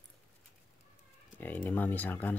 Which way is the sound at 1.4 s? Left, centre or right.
Centre.